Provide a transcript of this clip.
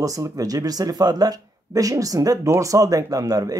Olasılık ve cebirsel ifadeler. Beşincisinde doğrusal denklemler ve